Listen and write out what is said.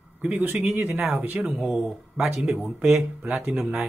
Quý vị có suy nghĩ như thế nào về chiếc đồng hồ 3974P Platinum này?